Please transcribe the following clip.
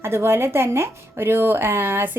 അതുപോലെ തന്നെ ഒരു